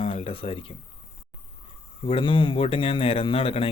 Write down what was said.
നല്ല രസമായിരിക്കും. ഇവിടുന്ന് മുമ്പോട്ട് ഇങ്ങനെ നിരന്ന് നടക്കണ.